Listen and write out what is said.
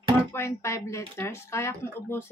4.5 liters. Kaya kong ubusin.